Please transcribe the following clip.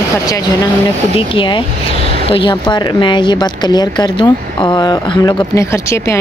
खर्चा जो है ना हमने खुद ही किया है। तो यहाँ पर मैं ये बात क्लियर कर दूँ, और हम लोग अपने ख़र्चे पे आए।